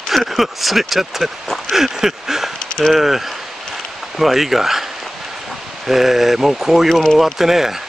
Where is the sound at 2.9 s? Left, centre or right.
Centre.